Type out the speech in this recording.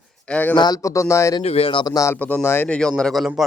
41,000 രൂപയാണ്. അപ്പം 41,000 രൂപയ്ക്ക് 1.5 കൊല്ലം.